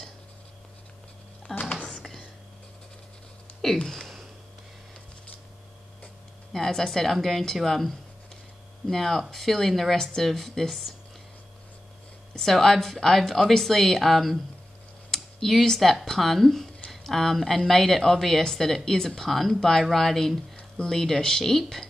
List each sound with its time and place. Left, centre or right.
1.6 s whispering: left
2.0 s whispering: centre
3.6 s a woman's voice: centre
6.5 s a woman's voice: centre
12.4 s a woman's voice: centre
15.1 s computer keyboard: centre
15.6 s a woman's voice: centre
20.5 s speech: centre